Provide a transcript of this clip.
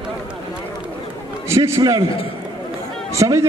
6 player सबै।